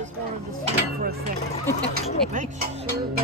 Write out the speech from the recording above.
Just wanted to swim for a second. Make sure.